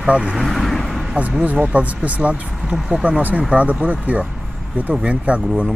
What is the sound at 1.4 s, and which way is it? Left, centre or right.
Speech, right.